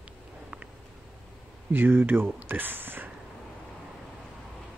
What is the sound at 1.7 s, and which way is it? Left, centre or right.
Speech, right.